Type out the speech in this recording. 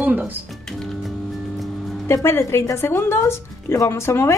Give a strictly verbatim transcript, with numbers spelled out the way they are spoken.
Segundos. Después de treinta segundos lo vamos a mover.